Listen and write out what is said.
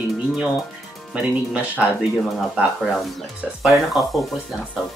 Hindi nyo marinig masyado yung mga background noises. Para nakafocus lang sa